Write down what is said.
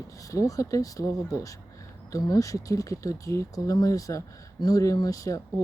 Слухати Слово Боже. Тому що тільки тоді, коли ми занурюємося у